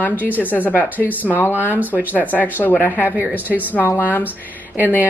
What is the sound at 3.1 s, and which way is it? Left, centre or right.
Speech, right.